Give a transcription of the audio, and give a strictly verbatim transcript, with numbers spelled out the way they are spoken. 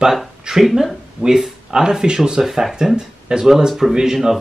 But treatment with artificial surfactant, as well as provision of